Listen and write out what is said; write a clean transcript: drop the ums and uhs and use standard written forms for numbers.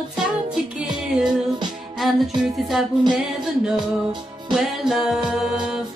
Time to kill, and the truth is that we'll never know where love.